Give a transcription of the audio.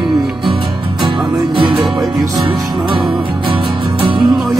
Она нелепа и смешна, но